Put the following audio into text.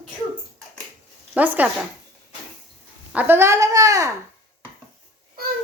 बस का आता? आता झालं का?